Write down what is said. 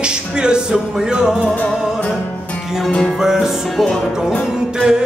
Inspiração maior que um verso pode conter.